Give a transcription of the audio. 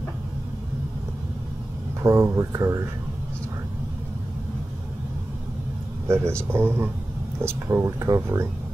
Pro recovery. Sorry. That is on. That's pro recovery.